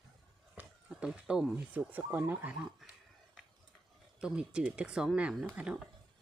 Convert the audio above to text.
เราต้องต้มให้สุกสักก่อนเนาะค่ะเนาะ ต้มให้จืดจักสองน้ำเนาะค่ะเนาะ